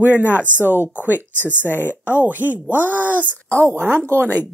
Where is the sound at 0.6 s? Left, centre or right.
Right.